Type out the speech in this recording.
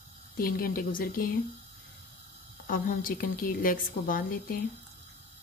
3 घंटे गुजर गए हैं। अब हम चिकन की लेग्स को बांध लेते हैं।